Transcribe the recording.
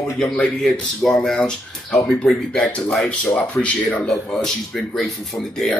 Young lady here at the Cigar Lounge helped me bring me back to life, so I appreciate I love her. She's been grateful from the day I